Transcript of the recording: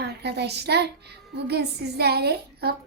Arkadaşlar, bugün sizlerle hop.